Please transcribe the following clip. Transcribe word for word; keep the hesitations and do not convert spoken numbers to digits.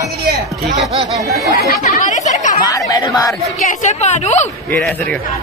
ठीक है। अरे सर मार पैडल मार। कैसे पारूं? ये रहा सर।